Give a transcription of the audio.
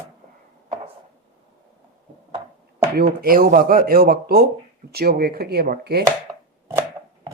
그리고 애호박도 육지거북의 크기에 맞게.